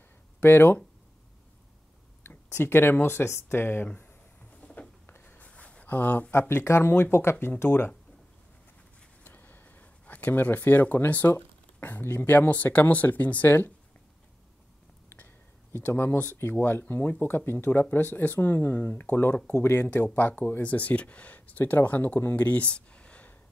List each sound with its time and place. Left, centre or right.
0.4 s speech: left
2.2 s a sound: left
6.3 s speech: left
9.2 s speech: left
15.0 s a sound: left
16.3 s speech: left